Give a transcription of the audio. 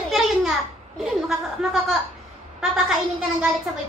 Pero yun nga, papakainin ka ng galit sa.